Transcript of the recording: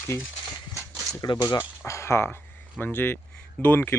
की इकडं बघा, हा म्हणजे 2 किलो.